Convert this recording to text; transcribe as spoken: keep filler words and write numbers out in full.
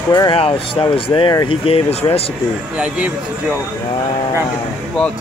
Warehouse that was there, he gave his recipe. Yeah, I gave it to Joe. Wow. Grandpa, well,